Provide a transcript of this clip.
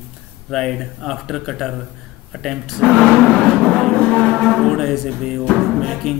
Ride after Cutter attempts code as a way of making.